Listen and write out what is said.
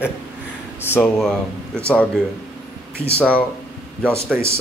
So it's all good. Peace out. Y'all stay safe.